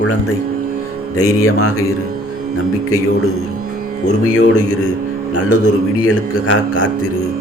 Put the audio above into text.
குழந்தை, தைரியமாக இரு, நம்பிக்கையோடு இரு, பொறுமையோடு இரு, நல்லதொரு விடியலுக்காக காத்திரு.